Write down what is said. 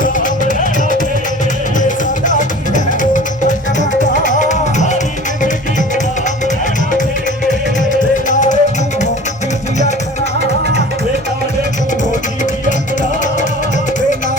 تے ساڈا وی ہے حق بندا۔ ساری زندگی غلام رہنا تیرے۔ تے نالے مونہوں جی جی آکھنا۔ تے نالے مونہوں جی جی آکھنا۔ تے۔